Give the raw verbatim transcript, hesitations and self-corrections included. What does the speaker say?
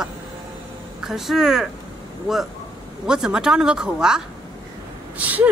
可是我我怎么张这个口啊？吃。